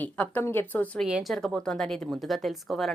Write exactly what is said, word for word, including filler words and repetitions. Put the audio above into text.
Upcoming ఎపిసోడ్స్లో ఏం జరగబోతోంది అనేది ముందుగా తెలుసుకోవాలని.